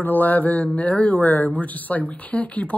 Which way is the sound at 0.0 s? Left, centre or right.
Left.